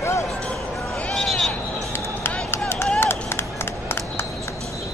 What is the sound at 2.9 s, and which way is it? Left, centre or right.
Run, left.